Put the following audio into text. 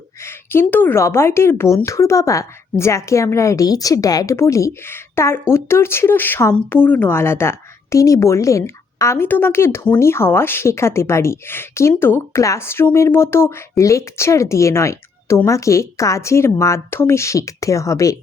কিন্তু রবার্টের বন্ধুর বাবা, যাকে আমরা রিচ ড্যাড বলি, তার উত্তর ছিল সম্পূর্ণ আলাদা। তিনি বললেন, আমি তোমাকে ধনী হওয়া শেখাতে পারি, কিন্তু ক্লাসরুমের মতো লেকচার দিয়ে নয়, তোমাকে কাজের মাধ্যমে শিখতে হবে।